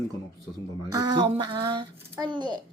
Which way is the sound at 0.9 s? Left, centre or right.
Centre.